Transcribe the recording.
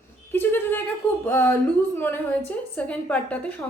কিছু কিছু জায়গা খুব লুজ মনে হয়েছে সেকেন্ড পার্টটাতে।